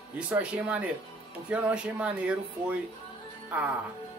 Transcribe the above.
Isso eu achei maneiro. O que eu não achei maneiro foi a